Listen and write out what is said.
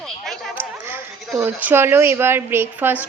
তো চলো এবার ব্রেকফাস্ট।